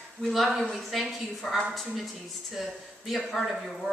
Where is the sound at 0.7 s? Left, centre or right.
Centre.